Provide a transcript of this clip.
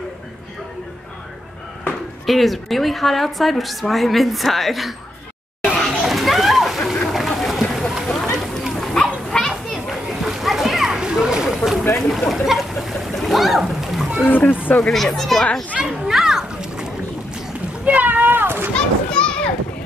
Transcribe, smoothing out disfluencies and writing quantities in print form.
It is really hot outside, which is why I'm inside. This is so gonna get splashed. No! No!